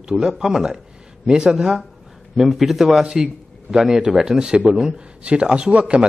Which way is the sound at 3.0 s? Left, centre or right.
Centre.